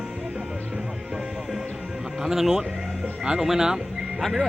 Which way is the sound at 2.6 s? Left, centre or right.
Centre.